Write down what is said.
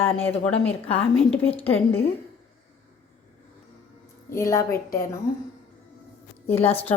అనేది కూడా మీరు కామెంట్ పెట్టండి. ఇలా పెట్టాను. ఇలా.